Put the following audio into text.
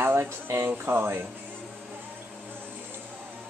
Alex and Chloe.